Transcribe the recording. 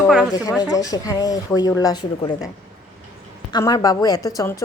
যেখানে যায় সেখানে হই উল্লাস শুরু করে দেয়। আমার বাবু এত চঞ্চল।